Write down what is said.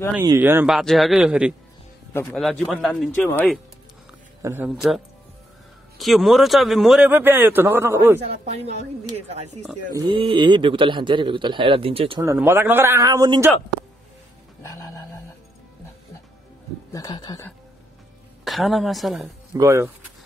अनि बाँचे क्या यो फेरि। ल जीवन दान दिन्छु म है। हुन्छ के मोरो छ, मोरे पो प्या यो त। नगर नगर ओइ। ए ए बेगुताले खान्छ अरे, बेगुताले यसलाई दिन्छु, छोड्न मजाक नगर, आँखा मुनिन्छ। ल ल ल ल ल ल ल खा खा खा, खाना मासाला गयो।